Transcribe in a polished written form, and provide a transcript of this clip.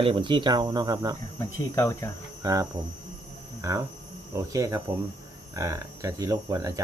เลขบัญชีเก่าเนาะครับเนาะ บัญชีเก่าจ้ะ ครับผม เอาโอเคครับผม ก็ที่รบกวนอาจารย์